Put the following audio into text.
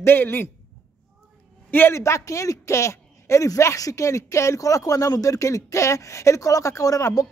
Dele. E ele dá quem ele quer. Ele veste quem ele quer, ele coloca o anel no dedo que ele quer, ele coloca a coroa na boca.